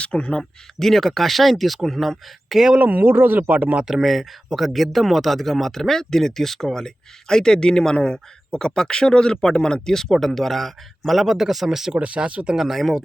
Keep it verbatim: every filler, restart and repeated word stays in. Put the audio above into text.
తీసుకుంటున్నాం. దీని యొక్క కషాయం తీసుకుంటున్నాం. కేవలం మూడు రోజుల పాటు మాత్రమే ఒక గిద్ద మోతాదుగా మాత్రమే దీన్ని తీసుకోవాలి. అయితే దీన్ని మనం ఒక పక్షం రోజుల పాటు మనం తీసుకోవడం ద్వారా మలబద్ధక సమస్య కూడా శాశ్వతంగా నయమవుతుంది.